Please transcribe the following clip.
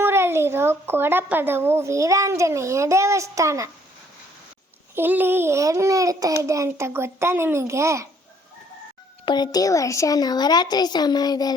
ಊರಲ್ಲಿರೋ ಕೋಡಪದವು ವೀರಾಂಜನೇಯ ದೇವಸ್ಥಾನ. ಇಲ್ಲಿ ಏನು ನಡೀತಾ ಇದೆ ಅಂತ ಗೊತ್ತಾ ನಿಮಗೆ? ಪ್ರತಿ ವರ್ಷ ನವರಾತ್ರಿ ಸಮಯದಲ್ಲಿ.